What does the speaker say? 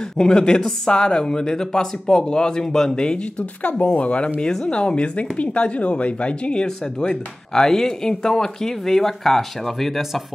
O meu dedo sara, o meu dedo eu passo hipoglose e um band-aid e tudo fica bom. Agora a mesa não, a mesa tem que pintar de novo. Aí vai dinheiro, você é doido? Aí, então aqui veio a caixa, ela veio dessa forma.